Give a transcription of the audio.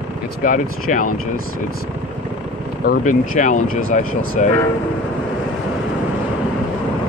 It's got its challenges, its urban challenges, I shall say.